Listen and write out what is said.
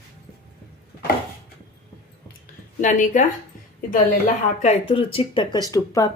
ನಾನೀಗ ಇದರಲ್ಲೆಲ್ಲ ಹಾಕಾಯಿತು. ರುಚಿಗೆ ತಕ್ಕಷ್ಟು ಉಪ್ಪು.